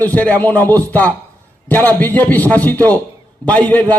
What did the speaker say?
মানুষের এমন অবস্থা, যারা বিজেপি শাসিত বাইরের।